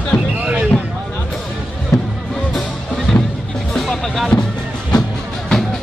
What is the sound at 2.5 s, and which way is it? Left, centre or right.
Music, centre.